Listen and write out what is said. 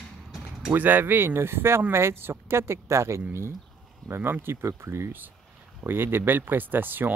Vous avez une fermette sur 4 hectares et demi, même un petit peu plus. Vous voyez des belles prestations